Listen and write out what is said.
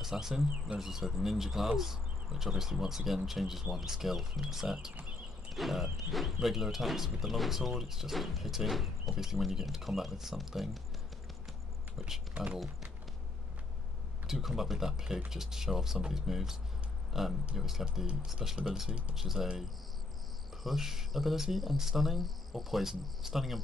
Assassin. There's also the Ninja class, which obviously once again changes one skill from the set. Regular attacks with the longsword, it's just hitting. Obviously when you get into combat with something, which I will do combat with that pig just to show off some of these moves. You obviously have the special ability, which is a push ability and stunning or poison. Stunning and